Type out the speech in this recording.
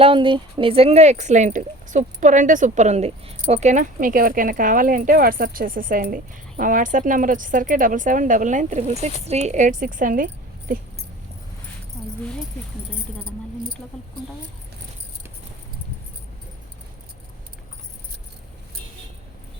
ఎలా ఉంది? నిజంగా ఎక్సలెంట్, సూపర్ అంటే సూపర్ ఉంది. ఓకేనా? మీకు ఎవరికైనా కావాలి అంటే వాట్సాప్ చేసేసేయండి. మా వాట్సాప్ నెంబర్ వచ్చేసరికి 7799666386 అండి. అది వేరే పెట్టిన రేటు కదా, మళ్ళీ ఇందులో కలుపుకుంటావా?